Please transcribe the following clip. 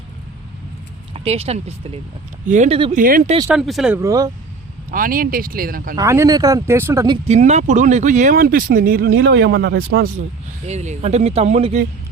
Taste అనిపిస్తలేదు అట్లా. ఏంటిది? ఏం టేస్ట్ అనిపిస్తలేదు bro? Onion taste లేదు నాకు అందుకే. ఆనియన్ ఎక్కడ టేస్ట్ ఉంటుంది? నీకు తిన్నప్పుడు నీకు ఏమనిపిస్తుంది? నీలో ఏమన్నా రెస్పాన్స్? ఏది లేదు. అంటే మీ తమ్మునికి.